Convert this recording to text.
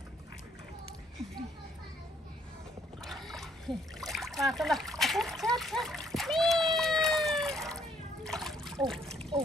មកសុំមកជិតជិតជិតអូ។